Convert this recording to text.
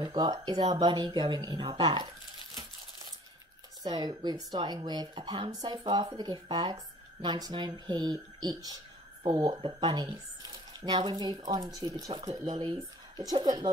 We've got is our bunny going in our bag. So we're starting with £1 so far for the gift bags, 99p each for the bunnies. Now we move on to the chocolate lollies. The chocolate